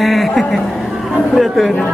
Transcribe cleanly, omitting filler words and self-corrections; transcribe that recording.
Lihat tuh.